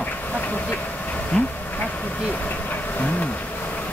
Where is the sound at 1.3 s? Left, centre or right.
Left.